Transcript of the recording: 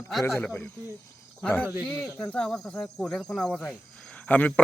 खरं झालं पाहिजे. आता ते त्यांचा आवाज कसा आहे, कोल्ह्याचा पण आवाज आहे. हा, मी.